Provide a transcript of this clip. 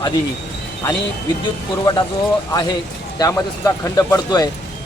आधीही आणि विद्युत पुरवठा जो आहे त्यामध्ये सुद्धा खंड पडतो आहे.